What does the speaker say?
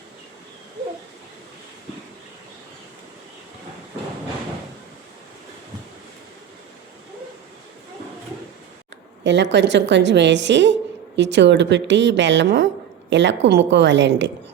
ఇలా కొంచెం కొంచెం వేసి ఈ చోడు పెట్టి ఈ బెల్లము ఇలా కుమ్ముకోవాలండి.